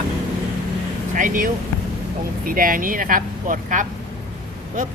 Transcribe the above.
ใช้นิ้วตรงสีแดงนี้นะครับ กดครับ ปึ๊บ